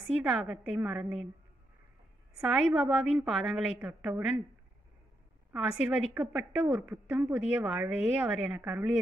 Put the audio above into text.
தாகத்தை மறந்தேன். சாய்பாபாவின் பாதங்களை தொட்டவுடன் ஆசிர்வதிக்கப்பட்ட ஒரு புத்தம் புதிய வாழ்வையே அவர் எனக்கு அருளியது.